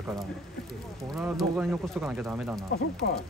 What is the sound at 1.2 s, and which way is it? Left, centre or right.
Speech, centre.